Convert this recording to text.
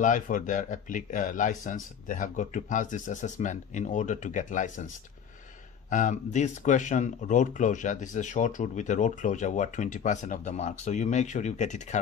Apply for their license, they have got to pass this assessment in order to get licensed. This question, road closure, this is a short route with a road closure worth 20% of the mark. So you make sure you get it.